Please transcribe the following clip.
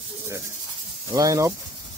Yeah. Line up.